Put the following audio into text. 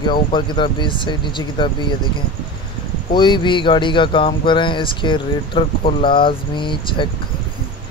गया, ऊपर की तरफ भी, से नीचे की तरफ भी। ये देखें, कोई भी गाड़ी का काम करें, इसके रेटर को लाजमी चेक करें।